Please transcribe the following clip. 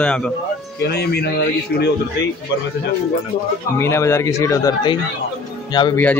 यहाँ का? क्या ना, ये मीना बाजार की सीढ़ी उतरते ही ऊपर में से मीना बाजार की सीढ़ी उतरते ही यहाँ पे भैया जी।